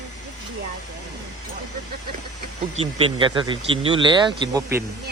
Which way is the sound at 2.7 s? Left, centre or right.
Centre.